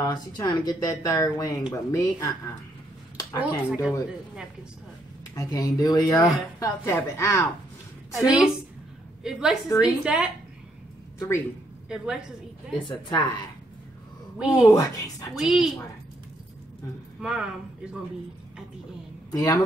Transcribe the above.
She trying to get that third wing, but me, I can't do it. The napkin stuck. I can't do it, y'all. Yeah. I'm tapping out. At least, if Lexus eats that, 3. If Lexus eats that, it's a tie. Ooh, I can't stop drinking this water. Mom is gonna be at the end. Yeah, I'm